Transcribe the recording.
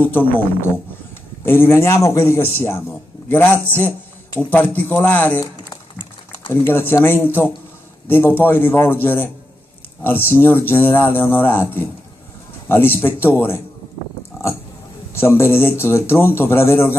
Tutto il mondo e rimaniamo quelli che siamo. Grazie, un particolare ringraziamento devo poi rivolgere al signor generale Onorati, all'ispettore, a San Benedetto del Tronto per aver organizzato.